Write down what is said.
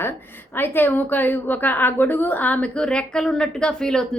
అయితే ఒక ఆ గొడుగు ఆమెకు రెక్కలు ఉన్నట్టుగా ఫీల్ అవుతుంది.